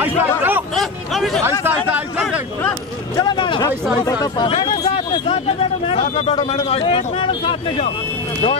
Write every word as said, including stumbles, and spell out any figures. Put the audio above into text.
आहिस्ता आहिस्ता आहिस्ता। चलो मैडम, बैठो साथ में, साथ में बैठो मैडम, साथ में बैठो मैडम, मैडम साथ में जाओ।